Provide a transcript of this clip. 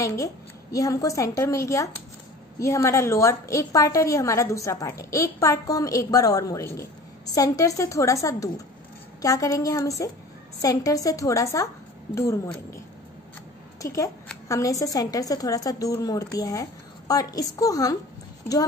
आएंगे। ये हमको सेंटर मिल गया, ये हमारा लोअर एक पार्ट है और ये हमारा दूसरा पार्ट है। एक पार्ट को हम एक बार और मोड़ेंगे सेंटर से थोड़ा सा दूर। क्या करेंगे, हम इसे सेंटर से थोड़ा सा दूर मोड़ेंगे। ठीक है, हमने इसे सेंटर से थोड़ा सा दूर मोड़ दिया है और इसको हम जो